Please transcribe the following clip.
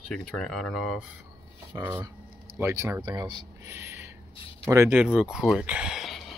So you can turn it on and off, lights and everything else. What I did real quick.